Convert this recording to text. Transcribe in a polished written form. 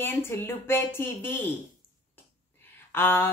Into Lupe TV.